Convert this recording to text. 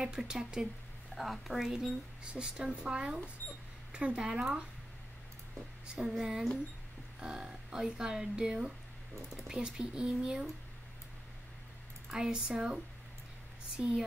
Protected operating system files. Turn that off. So then, all you gotta do, the PSPEmu, ISO, see